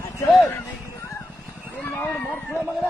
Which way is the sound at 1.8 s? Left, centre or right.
Left.